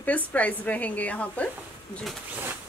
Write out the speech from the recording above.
Rupees price रहेंगे यहाँ पर जी।